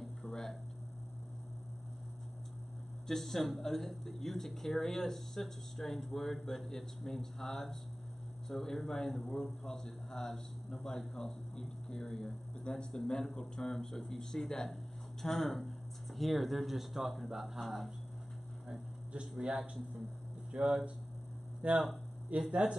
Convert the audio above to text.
Correct. Just some, urticaria is such a strange word, but it means hives. So everybody in the world calls it hives. Nobody calls it urticaria, but that's the medical term. So if you see that term here, they're just talking about hives, right? Just reaction from the drugs. Now, if that's